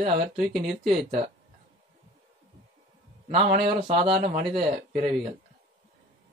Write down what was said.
அவர் தூக்கி நிறுத்தி வைத்தார். நாம் அனைவரும் சாதாரண மனித பிறவிகள்.